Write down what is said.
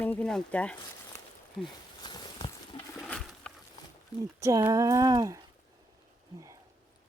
หนึ่งพี่น้องจ้า นี่จ้า